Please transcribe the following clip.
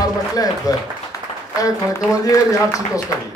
Parma Club. Ecco i Cavalieri Arci Toscania.